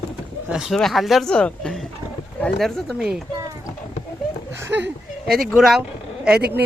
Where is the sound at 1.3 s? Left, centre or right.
Centre.